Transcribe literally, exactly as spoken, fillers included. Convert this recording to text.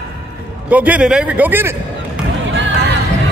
Go get it, Avery. Go get it.